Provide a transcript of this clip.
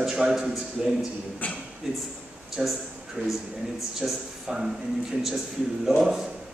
I try to explain to you. It's just crazy and it's just fun and you can just feel love.